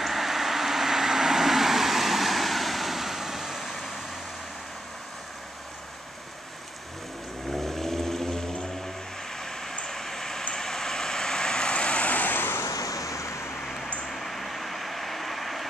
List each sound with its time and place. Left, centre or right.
0.0 s vehicle: centre
7.6 s vehicle: centre; by 12.5 s left
13.1 s vehicle: left
14.0 s a sound: centre